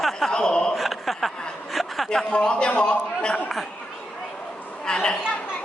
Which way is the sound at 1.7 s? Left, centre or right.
Centre.